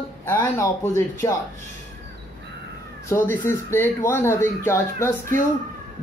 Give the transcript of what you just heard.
and opposite charge. So this is plate 1 having charge plus Q.